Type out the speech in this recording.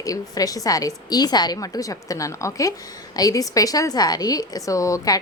ఇవి ఫ్రెష్ శారీస్. ఈ శారీ మట్టుకు చెప్తున్నాను. ఓకే, ఇది స్పెషల్ శారీ. సో.